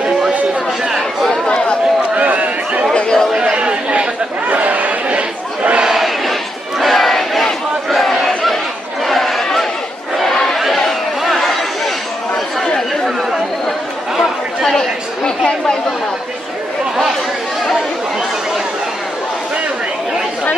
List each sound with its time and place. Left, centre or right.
2.1 s a sound: right
2.9 s chatter: left
3.5 s chatter: right
4.5 s chatter: right
5.8 s crowd: centre
6.8 s battle cry: centre
9.0 s crowd: centre
11.2 s chatter: centre
15.2 s chatter: left